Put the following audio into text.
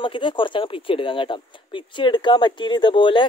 നമുക്കിത് കുറച്ചങ്ങ് പിച്ചെടുക്കാം കേട്ടോ. പിച്ചെടുക്കാൻ പറ്റിയില്ല ഇതുപോലെ.